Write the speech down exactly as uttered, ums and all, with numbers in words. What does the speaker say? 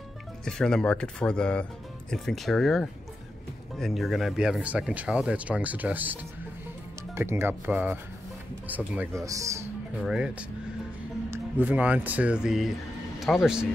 If you're in the market for the infant carrier and you're gonna be having a second child, I'd strongly suggest picking up uh, something like this. All right. Moving on to the toddler seat.